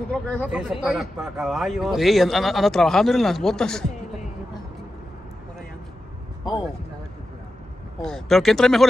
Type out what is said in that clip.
Eso para caballos. Sí, anda trabajando en las botas. Oh. Oh. Pero ¿quién trae mejor?